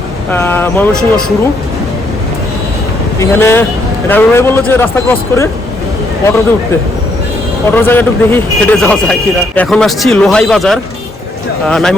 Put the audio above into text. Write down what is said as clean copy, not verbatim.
ময়মনসিংহ শুরু। এখানে ড্রাইভার ভাই বললো যে রাস্তা ক্রস করে অটোতে উঠতে, অটোর জায়গাটুকু দেখি হেঁটে যাওয়া যায় কিনা। এখন আসছি লোহাই বাজার।